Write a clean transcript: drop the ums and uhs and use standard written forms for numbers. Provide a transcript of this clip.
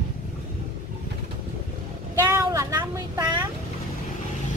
Cao là 58.